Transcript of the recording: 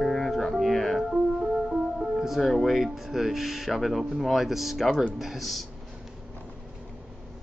In a drum, yeah. Is there a way to shove it open? Well, I discovered this.